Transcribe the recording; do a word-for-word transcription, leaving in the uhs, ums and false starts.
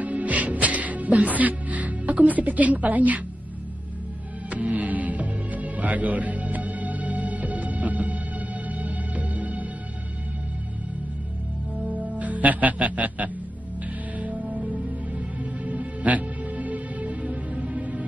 Bangsat, aku mesti pecahin kepalanya. Hmm, bagus. Hah?